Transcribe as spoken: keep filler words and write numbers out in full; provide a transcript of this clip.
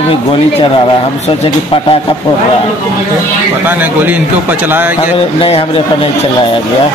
गोली चला रहा है, हम सोचे कि पटाखा फोड़ रहा है। पता नहीं गोली इनके ऊपर चलाया गया। हमरे नहीं, हमरे पर नहीं चलाया गया।